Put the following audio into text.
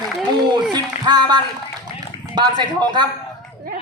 หมู่15บ้าน บางไทรทองครับ